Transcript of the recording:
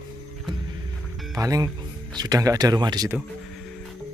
Paling sudah nggak ada rumah di situ.